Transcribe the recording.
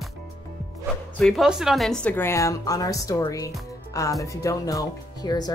So we posted on Instagram on our story. If you don't know, here's our